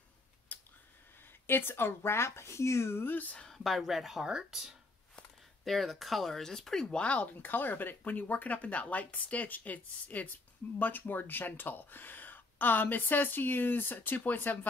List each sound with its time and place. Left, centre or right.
0.5 s a sound: left
1.5 s speech: left
3.1 s speech: left
3.5 s speech: centre; by 14.7 s left